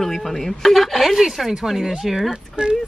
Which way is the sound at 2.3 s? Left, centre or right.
Right.